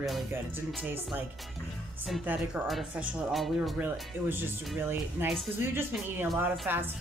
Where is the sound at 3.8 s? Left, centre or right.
Right.